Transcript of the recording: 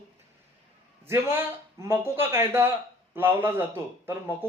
जेव्हा मकोका कायदा लावला जातो तर मको.